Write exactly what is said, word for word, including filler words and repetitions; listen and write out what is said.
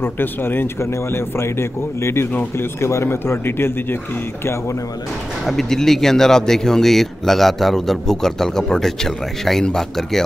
Protest arrange करने वाले हैं फ्राइडे को लेडीज़ लोगों के लिए, उसके बारे में थोड़ा डिटेल दीजिए कि क्या होने वाला है। अभी दिल्ली के अंदर आप देखे होंगे, एक लगातार उधर भूख हड़ताल का प्रोटेस्ट चल रहा है, शाहीन बाग करके।